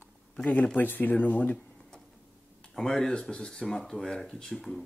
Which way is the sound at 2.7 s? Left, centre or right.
Centre.